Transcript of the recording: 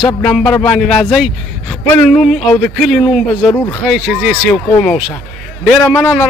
اپ نمبر باندې راځئ، خپل نوم او د کلي نوم به ضرور ښایي چې زه save کوم. اوسه ډېره مننه.